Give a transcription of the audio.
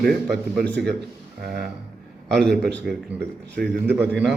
10 பரிசுகள், ஆறுதல் பரிசுகள் இருக்கின்றது. ஸோ இது வந்து பார்த்திங்கன்னா.